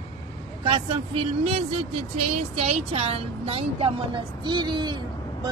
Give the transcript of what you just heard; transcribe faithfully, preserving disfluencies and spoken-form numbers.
Ca să-mi filmez, uite ce este aici, înaintea mănăstirii.